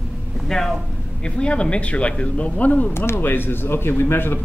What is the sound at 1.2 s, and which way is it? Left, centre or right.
Speech, left.